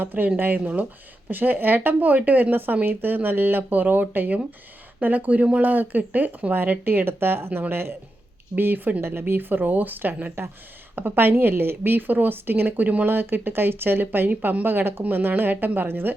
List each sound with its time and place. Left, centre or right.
0.0 s speech: right
5.6 s a woman's voice: right
8.5 s speech: right
9.0 s speech: right
10.4 s a woman's voice: right
13.1 s a woman's voice: right